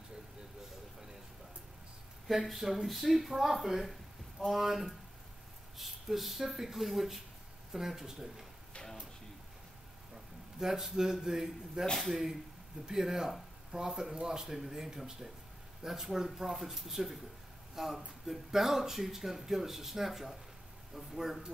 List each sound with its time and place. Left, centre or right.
2.4 s speech: centre
10.1 s a man's voice: centre
11.8 s speech: right
12.1 s speech: centre